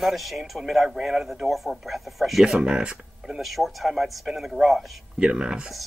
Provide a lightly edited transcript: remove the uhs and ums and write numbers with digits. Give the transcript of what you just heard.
Not ashamed to admit I ran out of the door for a breath of fresh air. Get some mask. But in the short time I'd spent in the garage, Get a mask.